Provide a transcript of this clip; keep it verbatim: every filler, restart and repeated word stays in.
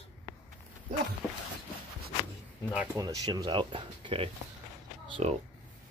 Ugh. Knocked one of the shims out. Okay, so.